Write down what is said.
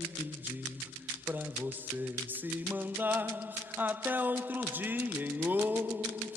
Pedir pra você se mandar até outro dia em outro.